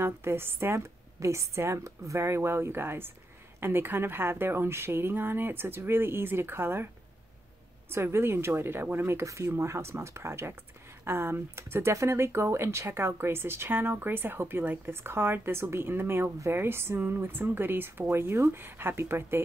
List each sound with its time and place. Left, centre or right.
0.0 s speech: right
7.9 s speech: right
9.2 s speech: right